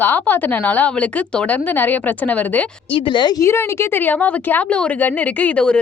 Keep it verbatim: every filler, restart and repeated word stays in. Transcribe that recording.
காப்பாத்துனனால அவளுக்கு தொடர்ந்து நிறைய பிரச்சனை வருது. இதுல ஹீரோயினுக்கே தெரியாம அவ கேப்ல ஒரு கன் இருக்கு. இத ஒரு